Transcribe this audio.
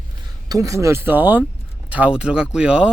통풍 열선 좌우 들어갔고요.